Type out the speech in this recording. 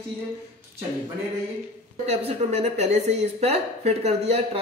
चीज़ें। चलिए बने रहिए। कैपेसिटर मैंने पहले से ही इस पर फिट कर दिया है।